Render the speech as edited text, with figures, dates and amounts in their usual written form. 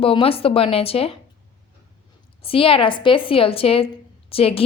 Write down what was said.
બહુ મસ્ત બને છે. શિયાળા સ્પેશિયલ છે જે ઘી.